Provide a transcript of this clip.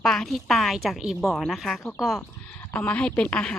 ปลาที่ตายจากอีกบ่อนะคะเขาก็เอามาให้เป็นอาหาร